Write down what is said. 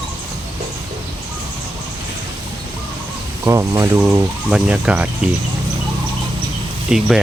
ก็มาดูบรรยากาศอีกแบบ